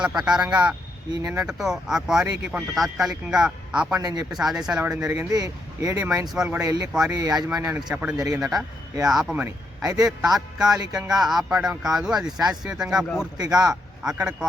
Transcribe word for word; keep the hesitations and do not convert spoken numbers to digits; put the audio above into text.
ప్రకారంగా ఈ నిన్నటితో ఆ క్వారీకి కొంత తాత్కాలికంగా ఆపండి అని చెప్పేసి ఆదేశాలు ఇవ్వడం జరిగింది. ఏడీ మైన్స్ వాళ్ళు కూడా వెళ్ళి క్వారీ యాజమాన్యానికి చెప్పడం జరిగిందట ఏ ఆపమని. అయితే తాత్కాలికంగా ఆపడం కాదు, అది శాశ్వతంగా పూర్తిగా అక్కడ.